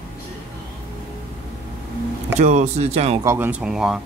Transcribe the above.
就是酱油膏跟葱花。